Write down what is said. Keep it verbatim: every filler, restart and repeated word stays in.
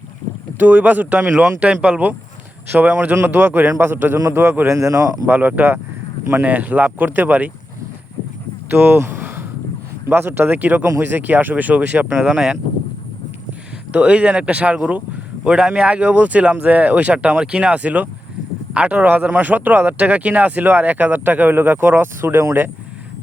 তো ওই বাছুরটা আমি লং টাইম পালবো। সবাই আমার জন্য দোয়া করেন, বাছুরটার জন্য দোয়া করেন যেন ভালো একটা মানে লাভ করতে পারি। তো বাছুরটা যে কীরকম হয়েছে কি আসবে সব বেশি আপনারা জানায়েন। তো এই যেন একটা ষাঁড় গরু, ওইটা আমি আগেও বলছিলাম যে ওই সারটা আমার কিনা আছিল আঠারো হাজার, মানে সতেরো হাজার টাকা কিনা আছিল, আর এক হাজার টাকা হইল গা খরচ ছুড়ে মুড়ে।